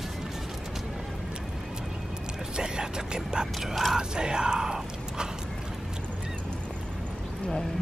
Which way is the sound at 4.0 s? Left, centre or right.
Centre.